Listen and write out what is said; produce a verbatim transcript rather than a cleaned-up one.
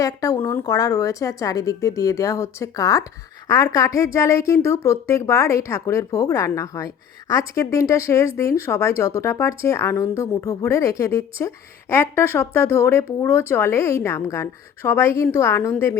একটা উনুন করা রয়েছে আর চারিদিক দিয়ে দিয়ে দেওয়া হচ্ছে কাঠ, আর কাঠের জালে কিন্তু প্রত্যেকবার এই ঠাকুরের ভোগ রান্না হয়। আজকের দিনটা শেষ দিন, সবাই যতটা পারছে আনন্দ মুঠো ভরে রেখে দিচ্ছে। একটা সপ্তাহ ধরে পুরো চলে এই নাম গান, সবাই কিন্তু আনন্দে।